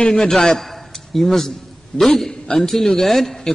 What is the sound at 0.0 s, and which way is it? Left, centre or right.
A man's voice, centre.